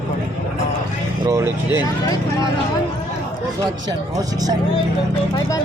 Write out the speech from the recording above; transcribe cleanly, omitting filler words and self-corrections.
Rolex din. Swatch yan. O, 600.